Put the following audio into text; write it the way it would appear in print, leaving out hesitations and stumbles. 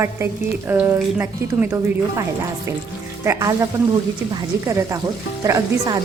वाटतंय की नक्की तुम्ही तो व्हिडिओ पाहिला असेल. तर आज आपण भोगीची भाजी करत आहोत. तर अगदी साधी.